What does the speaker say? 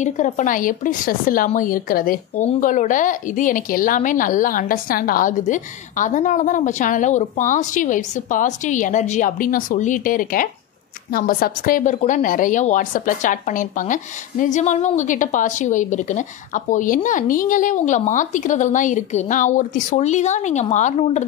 இருக்கிறப்ப நான் எப்படி ஸ்ட்ரெஸ் இல்லாமல் இருக்கிறது? உங்களோட இது எனக்கு எல்லாமே நல்லா அண்டர்ஸ்டாண்ட் ஆகுது. அதனால தான் நம்ம சேனலில் ஒரு positive vibes, positive energy அப்படின்னு நான் சொல்லிகிட்டே இருக்கேன். நம்ம சப்ஸ்கிரைபர் கூட நிறைய வாட்ஸ்அப்பில் சேட் பண்ணியிருப்பாங்க, நிஜமாலுமே உங்ககிட்ட பாசிட்டிவ் வைப் இருக்குன்னு. அப்போது என்ன, நீங்களே உங்களை மாற்றிக்கிறதுல தான் இருக்குது. நான் ஒருத்தி சொல்லி தான் நீங்கள் மாறணுன்றது.